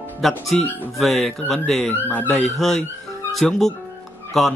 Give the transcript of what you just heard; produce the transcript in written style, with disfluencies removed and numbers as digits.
Đặc trị về các vấn đề mà đầy hơi, chướng bụng. Còn.